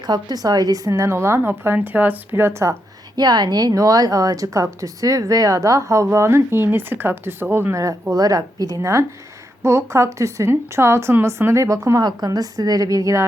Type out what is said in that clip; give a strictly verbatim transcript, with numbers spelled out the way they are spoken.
Kaktüs ailesinden olan Opuntia cuspidata, yani Noel ağacı kaktüsü veya da Havva'nın iğnesi kaktüsü olarak bilinen bu kaktüsün çoğaltılmasını ve bakımı hakkında sizlere bilgiler.